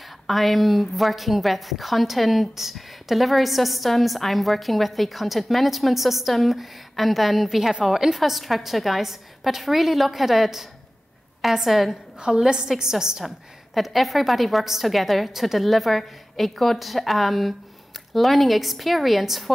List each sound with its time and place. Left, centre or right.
0.0 s a woman's voice: centre
12.2 s a woman's voice: centre
13.7 s a woman's voice: centre